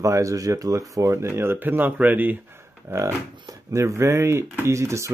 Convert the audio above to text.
Visors you have to look for. You know, they're pinlock ready. They're very easy to